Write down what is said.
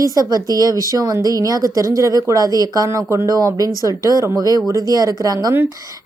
பற்றிய விஷயம் வந்து இனியாவுக்கு தெரிஞ்சிடவே கூடாது எக்காரணம் கொண்டும் அப்படின்னு சொல்லிட்டு ரொம்பவே உறுதியாக இருக்கிறாங்க.